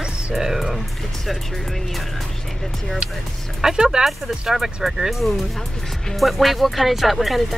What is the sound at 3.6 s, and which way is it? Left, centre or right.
Speech, centre.